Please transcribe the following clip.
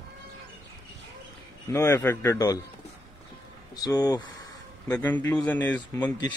No effect at all. So the conclusion is monkey